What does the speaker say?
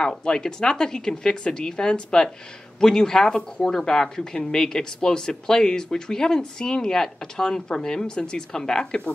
Like, it's not that he can fix a defense, but when you have a quarterback who can make explosive plays, which we haven't seen yet a ton from him since he's come back, if we're